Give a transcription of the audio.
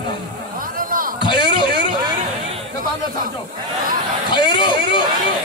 خير زبان سان چئو خير۔